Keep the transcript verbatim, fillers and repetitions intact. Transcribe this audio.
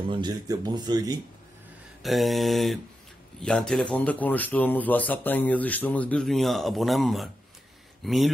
Öncelikle bunu söyleyeyim. Ee, yani telefonda konuştuğumuz, WhatsApp'tan yazıştığımız bir dünya abonem var. Mail.